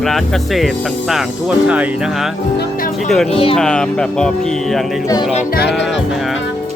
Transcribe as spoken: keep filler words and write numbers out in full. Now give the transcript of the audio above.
ร้านเกษตรต่างๆ ทั่วไทยนะฮะ ที่เดินทางแบบพอเพียงในหลวงรอเก้านะฮะ